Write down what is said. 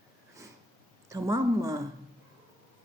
Tamam mı?